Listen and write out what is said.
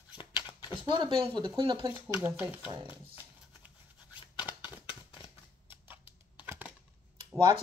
Explore the beans with the Queen of Pentacles and fake friends. Watch.